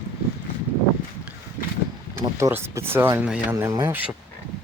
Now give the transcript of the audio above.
Мотор спеціально я не мив, щоб